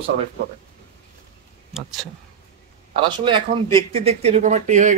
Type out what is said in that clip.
Survive করে। আচ্ছা। আর আসলে এখন দেখতে দেখতে এরকম একটা হয়ে।